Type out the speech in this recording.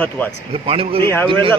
महत्वाचं. हे पाणी ते ह्या वेळेला.